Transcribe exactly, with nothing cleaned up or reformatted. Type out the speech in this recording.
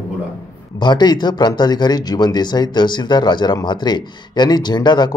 बोला. भाटे इथं प्रांताधिकारी जीवन देसाई, तहसीलदार राजाराम म्हात्रे यांनी झेंडा दाखवून.